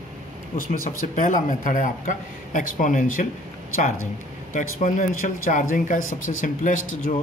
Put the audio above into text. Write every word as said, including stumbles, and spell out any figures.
उसमें सबसे पहला मेथड है आपका एक्सपोनेंशियल चार्जिंग। तो एक्सपोनेंशियल चार्जिंग का सबसे सिंपलेस्ट जो।